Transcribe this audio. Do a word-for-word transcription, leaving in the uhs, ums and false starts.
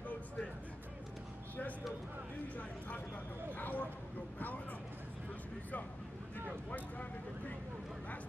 Load stance. Chest over the knees. I ain't talking about no power, no balance. First up. You got one time to compete. Last